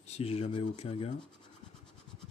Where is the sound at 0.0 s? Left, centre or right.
Left.